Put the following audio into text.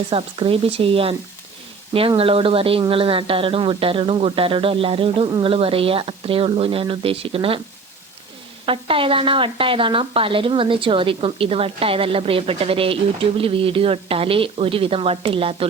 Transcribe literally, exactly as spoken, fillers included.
Subscribe ചെയ്യാൻ ഞങ്ങളോട് പറയും. നിങ്ങൾ നാട്ടുകാരോടും വീട്ടുകാരോടും കൂട്ടുകാരോടും എല്ലാവരോടും നിങ്ങൾ പറയുക, അത്രയേ ഉള്ളൂ ഞാൻ ഉദ്ദേശിക്കുന്നത്. വട്ടായതാണോ വട്ടായതാണോ പലരും വന്ന് ചോദിക്കും. ഇത് വട്ടായതല്ല പ്രിയപ്പെട്ടവരെ. യൂട്യൂബിൽ വീഡിയോ ഇട്ടാൽ ഒരുവിധം വട്ടില്ലാത്ത.